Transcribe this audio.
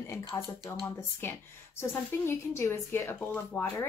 And cause a film on the skin. So something you can do is get a bowl of water.